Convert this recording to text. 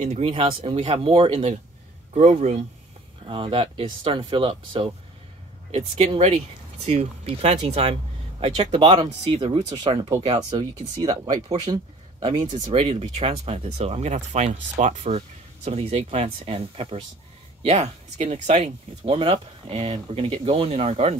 In the greenhouse, and we have more in the grow room that is starting to fill up. So it's getting ready to be planting time. I checked the bottom to see if the roots are starting to poke out. So you can see that white portion. That means it's ready to be transplanted. So I'm gonna have to find a spot for some of these eggplants and peppers. Yeah, it's getting exciting. It's warming up and we're gonna get going in our garden.